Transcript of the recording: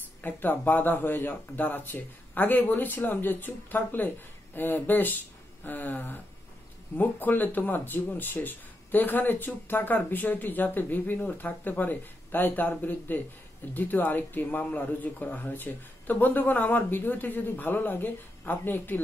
একটা বাধা হয়ে দাঁড়াচ্ছে। আগেই বলেছিলাম যে চুপ থাকলে বেশ, মুখ খুললে তোমার জীবন শেষ। তো এখানে চুপ থাকার বিষয়টি যাতে ভিপি নূর থাকতে পারে, তাই তার বিরুদ্ধে দ্বিতীয় আরেকটি মামলা রুজু করা হয়েছে। তো বন্ধুগণ, আমার ভিডিওটি যদি ভালো লাগে আপনি একটি